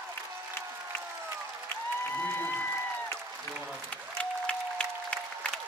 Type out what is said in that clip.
Грибів до вас.